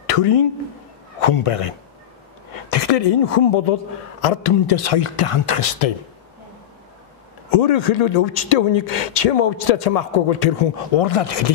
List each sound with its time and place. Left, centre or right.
0.0 s a man's voice: left
4.9 s speech: left
7.5 s speech: left